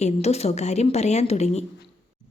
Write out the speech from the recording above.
എന്തോ സ്വകാര്യം പറയാൻ തുടങ്ങി.